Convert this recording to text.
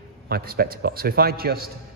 My perspective box. So if I just